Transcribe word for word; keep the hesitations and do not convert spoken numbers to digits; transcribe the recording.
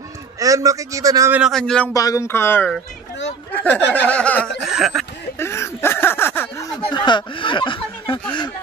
And makikita namin ang kanilang bagong car.